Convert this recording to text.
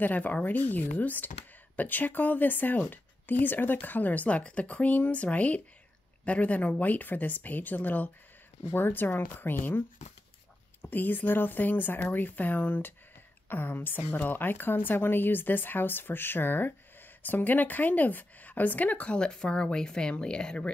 That I've already used, but check all this out. These are the colors. Look, the creams, right? Better than a white for this page. The little words are on cream. These little things, I already found some little icons I want to use. This house for sure. So I'm going to kind of, I was going to call it Faraway Family. I had